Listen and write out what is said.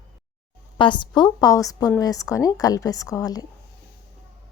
పసుపు పావు స్పూన్ వేసుకొని కలిపేసుకోవాలి.